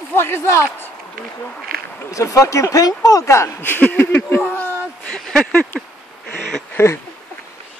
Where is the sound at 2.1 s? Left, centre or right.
Left.